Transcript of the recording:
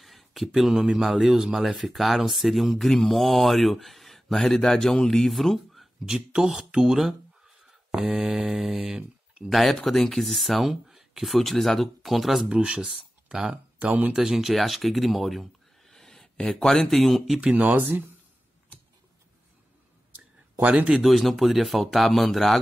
Que pelo nome Malleus Maleficarum seria um grimório. Na realidade é um livro de tortura da época da Inquisição, que foi utilizado contra as bruxas, tá? Então muita gente aí acha que é grimório. 41, hipnose. 42, não poderia faltar, mandrágora.